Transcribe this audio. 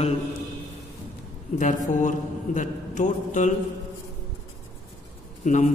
Therefore, the total number.